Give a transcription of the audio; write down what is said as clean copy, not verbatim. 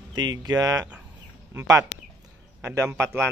3, 4. Ada 4